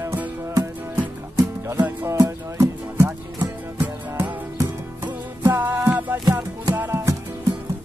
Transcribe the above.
Bajar.